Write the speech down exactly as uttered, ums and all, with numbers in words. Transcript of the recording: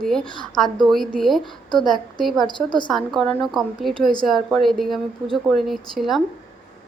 দিয়ে আর দই দিয়ে। তো দেখতেই পারছো, তো স্নান করানো কমপ্লিট হয়ে যাওয়ার পর এদিকে আমি পুজো করে নিচ্ছিলাম।